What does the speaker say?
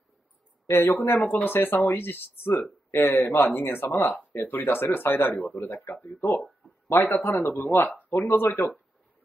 翌年もこの生産を維持しつつ、まあ人間様が取り出せる最大量はどれだけかというと、まいた種の分は取り除いておく。